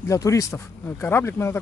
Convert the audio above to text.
Для туристов. Кораблик мы на